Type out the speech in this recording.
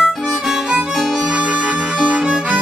(no speech)